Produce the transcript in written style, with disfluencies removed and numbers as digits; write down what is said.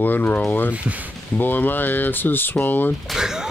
Rolling. Boy, my ass is swollen.